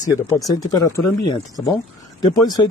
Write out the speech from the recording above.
Pode ser em temperatura ambiente, tá bom? Depois feito